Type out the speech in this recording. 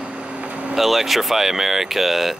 Electrify America.